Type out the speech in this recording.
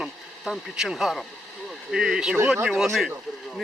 Там під Чонгаром. І сьогодні вони.